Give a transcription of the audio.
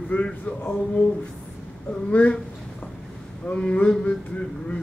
There's almost unlimited.